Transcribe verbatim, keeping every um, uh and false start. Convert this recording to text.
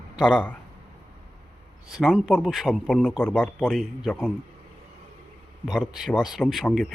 তারা স্নান পর্ব সম্পন্ন করবার পরে যখন ভারত সেবাশ্রম সঙ্গে।